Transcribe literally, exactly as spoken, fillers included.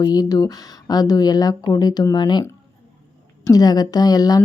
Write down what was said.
ಇದು ಅದು ಎಲ್ಲ ಕೂಡಿ ತುಂಬಾ ಇದಾಗತ್ತೆ ಎಲ್ಲನೂ.